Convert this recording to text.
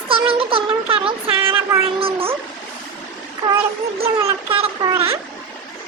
Time అండి తినడం curry చాలా బాగుందండి. కోడిగుడ్లు ములక్కాడ కూర.